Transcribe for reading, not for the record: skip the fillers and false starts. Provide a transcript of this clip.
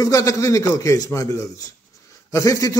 We've got a clinical case, my beloveds. A 52